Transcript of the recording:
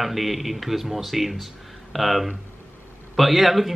Apparently it includes more scenes. But yeah, I'm looking